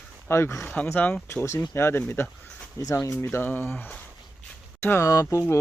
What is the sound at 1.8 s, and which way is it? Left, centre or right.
Speech, left.